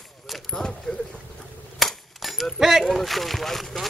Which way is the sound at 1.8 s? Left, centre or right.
Centre.